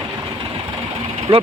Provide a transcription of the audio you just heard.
รถ